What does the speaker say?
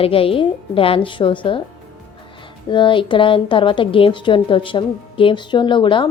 జరిగాయి dance shows. ఇక్కడ తర్వాత గేమ్స్ జోన్కి వచ్చాం. గేమ్స్ జోన్లో కూడా.